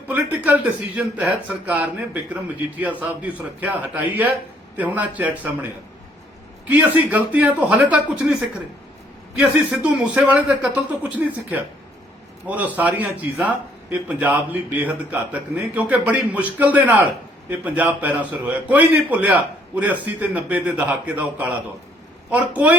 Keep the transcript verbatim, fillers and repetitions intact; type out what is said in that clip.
پولیٹیکل ڈیسیژن تحت سرکار نے بکرم مجیٹھیا صاحب دی سرکھیا ہٹائی ہے تے ہن آ چیٹ سامنے آ۔ کی اسیں غلطیاں توں ہلے تک کجھ نہیں سکھ رہے؟ کی اسیں سدھو موسے والے دے قتل توں کجھ نہیں سکھیا؟ اور اوہ ساریاں چیزاں ایہہ پنجاب لئی بے حد گھاتک نیں، کیونکہ بڑی مشکل دے نال ایہہ پنجاب پیراں سر ہویا۔ کوئی نہیں بھلیا اورے اسی تے نبے دے دہاکے دا اوہ کالا دور اور کوئی۔